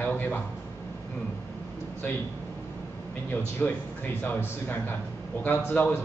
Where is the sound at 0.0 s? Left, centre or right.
Left.